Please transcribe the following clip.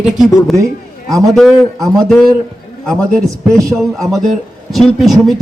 এটা কি বলবো, আমাদের আমাদের আমাদের স্পেশাল, আমাদের শিল্পী সমিতি।